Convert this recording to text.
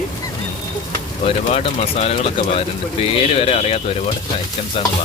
ഒരുപാട് മസാലകളൊക്കെ വരുന്നുണ്ട്. പേര് വരെ അറിയാത്ത ഒരുപാട് ഐറ്റംസാണ്.